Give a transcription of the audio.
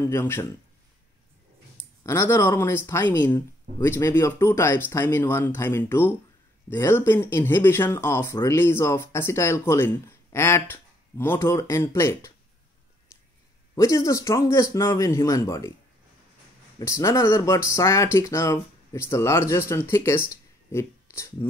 Junction. Another hormone is thymine, which may be of two types, thymine 1, thymine 2. They help in inhibition of release of acetylcholine at motor end plate. Which is the strongest nerve in human body? It's none other but sciatic nerve. It's the largest and thickest. It